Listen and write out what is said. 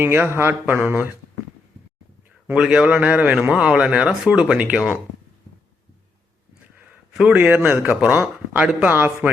நீங்கள் ஹாட் பண்ணணும். உங்களுக்கு எவ்வளோ நேரம் வேணுமோ அவ்வளோ நேரம் சூடு பண்ணிக்கோங்க. சூடு ஏறினதுக்கப்புறம் அடுப்பை ஆஃப்.